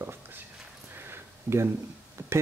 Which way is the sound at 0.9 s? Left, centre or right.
Right.